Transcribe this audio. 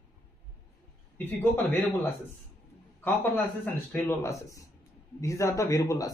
If you go for variable losses, copper losses and steel losses, these are the variable losses.